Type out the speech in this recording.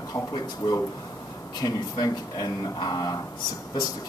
Complex world, can you think in sophisticated